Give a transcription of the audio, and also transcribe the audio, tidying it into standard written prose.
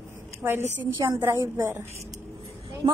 Way lisensyang driver.